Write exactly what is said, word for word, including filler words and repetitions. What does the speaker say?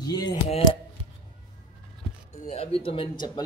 ये है, अभी तो मैंने चप्पल।